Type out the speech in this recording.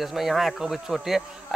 देशमे यहाँ कहबै चोटे।